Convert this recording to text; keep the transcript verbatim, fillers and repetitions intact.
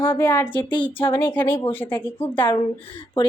হবে আর যেতে ইচ্ছা হবে না, এখানেই বসে থাকি। খুব দারুণ।